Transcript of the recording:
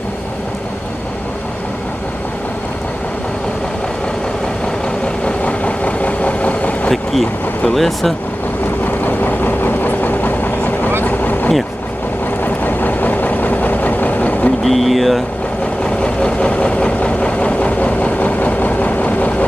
Такі колеса. Ні. Goodyear.